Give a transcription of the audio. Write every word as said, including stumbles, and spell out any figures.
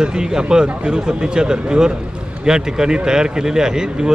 ती आपण तिरुपतीच्या धर्तीवर या ठिकाणी तयार केलेली आहे. दिवस.